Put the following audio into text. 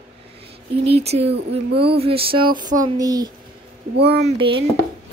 You need to remove yourself from the worm bin.